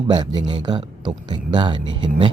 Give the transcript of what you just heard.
แบบยังไงก็ตกแต่งได้นี่เห็นไหม